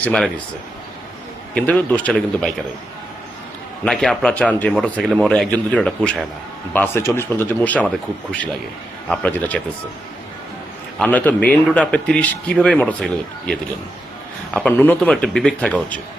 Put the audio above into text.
মারা দিচ্ছে, কিন্তু দোষ চালে কিন্তু বাইকারে। নাকি আপনারা চান যে মোটরসাইকেলে মরে একজন দুজন, এটা পোষায় না, বাসে 40-50 জন মরছে আমাদের খুব খুশি লাগে, আপনারা যেটা চাইতেছেন। আর নয়তো মেইন রোডে আপনি 30 কিভাবে মোটরসাইকেলে ইয়ে দিলেন? আপনার ন্যূনতম একটা বিবেক থাকা উচিত।